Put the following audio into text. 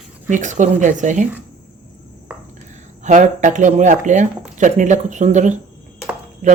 Mix करून घ्यायचं आहे. हळद टाकल्यामुळे आपल्या चटणीला खूप सुंदर.